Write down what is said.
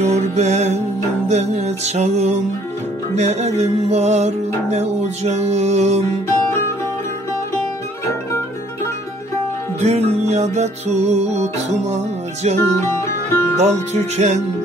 Benim de çağım, ne evim var ne ocağım. Dünyada tutunacağım, dal tükendi.